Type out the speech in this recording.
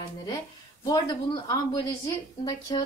Bu arada bunun ambalajında kağıt.